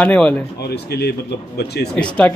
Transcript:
आने वाले। और इसके लिए मतलब बच्चे इसके।